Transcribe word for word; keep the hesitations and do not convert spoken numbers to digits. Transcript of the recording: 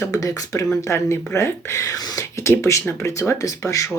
Це буде експериментальний проект, який почне працювати з першого.